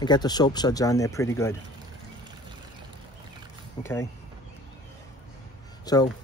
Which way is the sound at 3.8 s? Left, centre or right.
Centre.